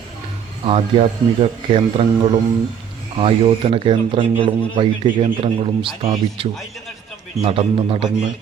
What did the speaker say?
ആധ്യാത്മിക കേന്ദ്രങ്ങളും ആയോധന കേന്ദ്രങ്ങളും വൈദ്യകേന്ദ്രങ്ങളും സ്ഥാപിച്ചു. നടന്ന് നടന്ന്.